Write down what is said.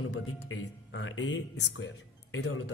আনুপাতিক এ স্কোয়ার। এটা হলো।